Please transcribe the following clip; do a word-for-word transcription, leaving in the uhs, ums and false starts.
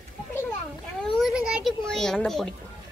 இழந்த பொடி.